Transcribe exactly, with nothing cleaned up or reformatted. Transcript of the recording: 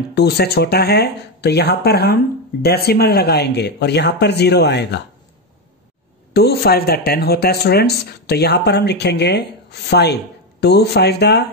To से छोटा है तो यहाँ पर हम डेसिमल लगाएंगे और यहाँ पर जीरो आएगा। To five the ten होता है स्टूडेंट्स, तो यहाँ पर हम लिखेंगे five. To five the.